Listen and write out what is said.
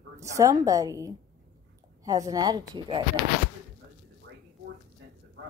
Somebody has an attitude right now.